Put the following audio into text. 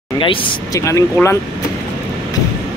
Guys, check natin coolant.